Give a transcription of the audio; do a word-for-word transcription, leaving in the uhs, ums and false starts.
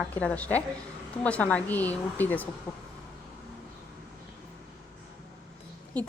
ಹಾಕಿರೋದಷ್ಟೇ. ತುಂಬ ಚೆನ್ನಾಗಿ ಹುಟ್ಟಿದೆ ಸೊಪ್ಪು. ಈ.